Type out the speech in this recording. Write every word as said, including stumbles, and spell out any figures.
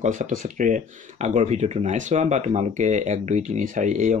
ছাত্ৰ ছাত্ৰীয়ে আগৰ ভিডিঅ'টো নাই চোৱা বা তোমালোকে এক দুই তিনি চাৰি এই।